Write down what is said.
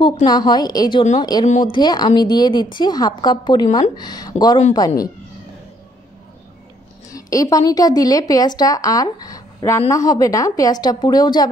Cook না হয় এই জন্য এর মধ্যে আমি দিয়ে দিচ্ছি হাফ কাপ পরিমাণ গরম পানি। এই পানিটা দিলে পেঁয়াজটা আর রান্না হবে না, পেঁয়াজটা পুড়েও যাবে।